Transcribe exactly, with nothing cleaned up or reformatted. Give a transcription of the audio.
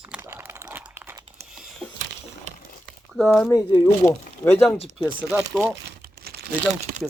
그 다음에 이제 요거 외장 지피에스가 또 외장 GPS.